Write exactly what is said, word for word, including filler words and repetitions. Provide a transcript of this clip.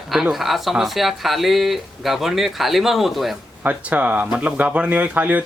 પેલું આ સમસ્યા ખાલી ગાભણની ખાલીમાં હું હતું એમ. અચ્છા, મતલબ ગાભણની હોય, ખાલી હોય.